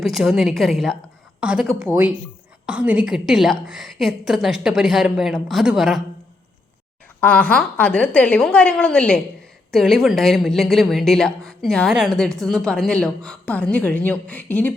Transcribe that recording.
പ്പിച്ചോന്ന് എനിക്കറിയില്ല. അതൊക്കെ പോയി, അതൊന്നും കിട്ടില്ല. എത്ര നഷ്ടപരിഹാരം വേണം അത് പറ. ആഹാ, അതിന് തെളിവും കാര്യങ്ങളൊന്നുമില്ലേ? തെളിവുണ്ടായാലും ഇല്ലെങ്കിലും വേണ്ടിയില്ല, ഞാനാണിത് എടുത്തതെന്ന് പറഞ്ഞല്ലോ, പറഞ്ഞു കഴിഞ്ഞു. ഇനി.